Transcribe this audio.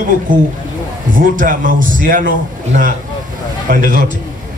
Kuvuta mahusiano na pande zote.